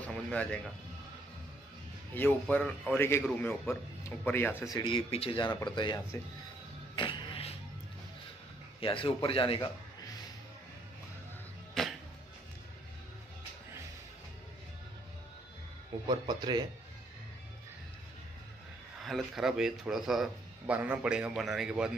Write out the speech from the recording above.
समझ में आ जाएगा। ये ऊपर और एक एक रूम है ऊपर। ऊपर यहाँ से सीढ़ी पीछे जाना पड़ता है, यहाँ से ऊपर जाने का। ऊपर पतरे है, हालत ख़राब है, थोड़ा सा बनाना पड़ेगा। बनाने के बाद।